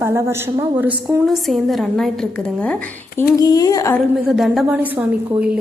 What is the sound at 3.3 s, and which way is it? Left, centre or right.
Speech, centre.